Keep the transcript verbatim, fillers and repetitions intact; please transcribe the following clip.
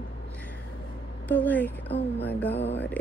But like, oh my god.